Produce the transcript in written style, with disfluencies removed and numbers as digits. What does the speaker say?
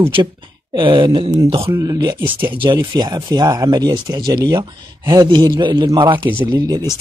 يوجب ندخل لاستعجالي فيها عملية استعجالية. هذه المراكز.